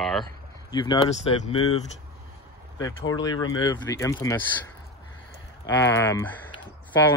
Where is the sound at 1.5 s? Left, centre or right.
Left.